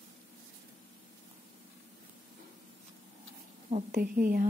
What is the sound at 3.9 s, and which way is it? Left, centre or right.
Speech, right.